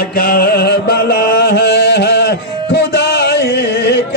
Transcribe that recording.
Karbala है खुदाई।